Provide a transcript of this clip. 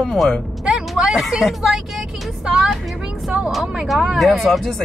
more. Then what? It seems like it. Can you stop? You're being so, oh my god. Damn, so I'm just